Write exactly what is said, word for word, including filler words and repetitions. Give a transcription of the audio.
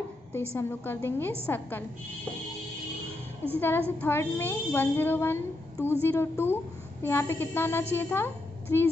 तो इसे हम लोग कर देंगे सर्कल। इसी तरह से थर्ड में one zero one two zero two, तो यहाँ पे कितना होना चाहिए था, थ्री।